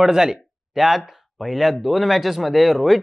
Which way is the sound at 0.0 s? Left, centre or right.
Centre.